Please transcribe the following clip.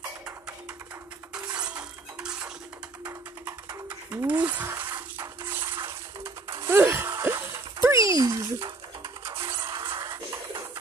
Ooh. Freeze!